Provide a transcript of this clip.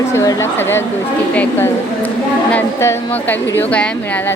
शेवटला सगळ्या गोष्टी पॅक करून नंतर मग काय व्हिडिओ काय मिळाला.